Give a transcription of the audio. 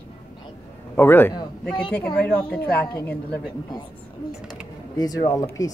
Oh, really? Oh. They could take it right off the tracking and deliver it in pieces. These are all the pieces.